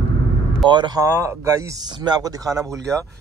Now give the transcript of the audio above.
और हाँ गाइस, मैं आपको दिखाना भूल गया।